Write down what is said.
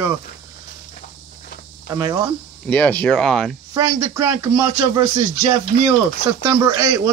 Am I on? Yes, you're on. Frank the Crank Camacho versus Jeff Neal, September 8th.